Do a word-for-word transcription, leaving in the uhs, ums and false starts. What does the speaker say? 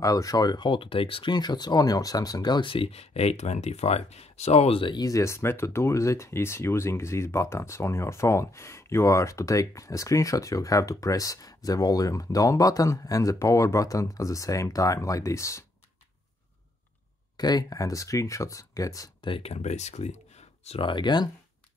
I will show you how to take screenshots on your Samsung Galaxy A twenty-five. So the easiest method to do it is using these buttons on your phone. You are to take a screenshot, you have to press the volume down button and the power button at the same time, like this. Okay, and the screenshot gets taken basically. Let's try again.